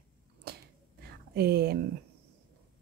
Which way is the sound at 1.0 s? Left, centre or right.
Right.